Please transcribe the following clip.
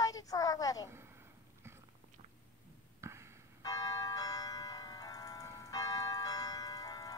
Excited for our wedding.